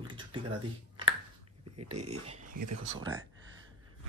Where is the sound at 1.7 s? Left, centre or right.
Right.